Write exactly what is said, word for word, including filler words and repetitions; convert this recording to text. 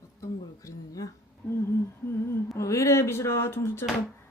어떤 걸 그리느냐? 음, 음, 음, 음. 어, 왜 이래 미실아, 정신 차려.